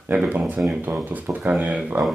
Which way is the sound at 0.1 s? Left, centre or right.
Centre.